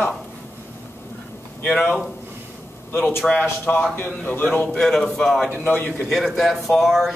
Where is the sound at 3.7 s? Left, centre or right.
Left.